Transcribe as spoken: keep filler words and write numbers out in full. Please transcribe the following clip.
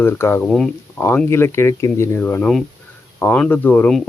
ஆங்கில கிழக்கிந்திய நிறுவனம் ஆண்டுதோறும்.